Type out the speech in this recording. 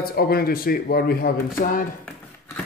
Let's open it to see what we have inside.